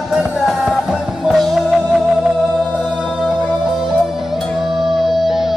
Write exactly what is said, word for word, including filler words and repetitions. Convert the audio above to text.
Kalaban mo.